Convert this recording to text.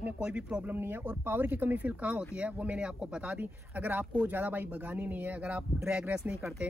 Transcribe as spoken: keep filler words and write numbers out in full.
में कोई भी प्रॉब्लम नहीं है। और पावर की कमी फील कहाँ होती है वो मैंने आपको बता दी। अगर आपको ज़्यादा बाइक भगानी नहीं है, अगर आप ड्रैग रेस नहीं करते।